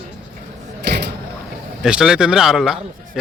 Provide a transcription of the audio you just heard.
ಎಷ್ಟಲ್ಲೈತೆ ಅಂದರೆ ಆರಲ್ಲ.